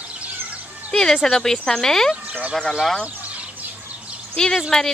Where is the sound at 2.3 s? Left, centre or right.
Right.